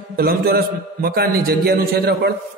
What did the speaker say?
તો લંબચોરસ મકાનની જગ્યાનું ક્ષેત્રફળ.